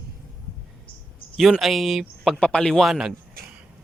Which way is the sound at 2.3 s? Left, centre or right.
Centre.